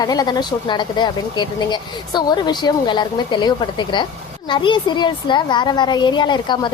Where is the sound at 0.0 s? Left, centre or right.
Centre.